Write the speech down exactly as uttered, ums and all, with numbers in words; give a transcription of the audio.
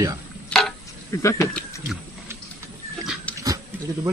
Exactly.